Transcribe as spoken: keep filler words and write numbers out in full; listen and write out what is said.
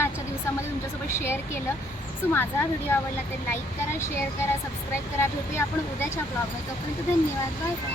आजच्या दिवसामध्ये तुमच्यासोबत शेअर केलं. सो माझा व्हिडिओ आवडला तर लाईक करा, शेअर करा, सबस्क्राईब करा. भेटूया आपण उद्याच्या ब्लॉगमध्ये. तोपर्यंत धन्यवाद, बाय बाय.